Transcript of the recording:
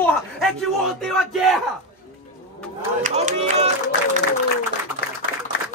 Porra, é que eu odeio a guerra! Palminha!